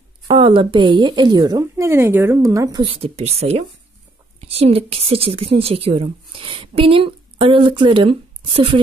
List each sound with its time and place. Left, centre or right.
0.3 s a woman's voice: right